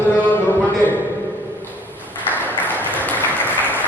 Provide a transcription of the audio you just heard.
Lokhande.